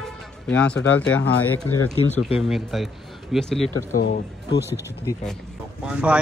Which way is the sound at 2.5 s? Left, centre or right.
Centre.